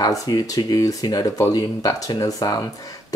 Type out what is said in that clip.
Allows you to use, you know, the volume button as the